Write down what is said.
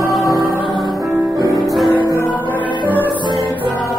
You take away the sins of